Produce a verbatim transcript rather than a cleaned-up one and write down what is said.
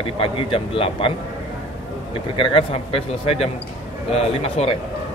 Di pagi jam delapan, diperkirakan sampai selesai jam lima sore.